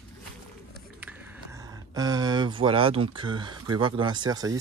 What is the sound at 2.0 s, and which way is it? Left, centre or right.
Speech, centre.